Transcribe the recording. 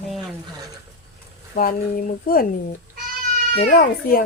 แม่นค่ะ บาดนี้มื้อคืนนี้ได้ลองเสี่ยง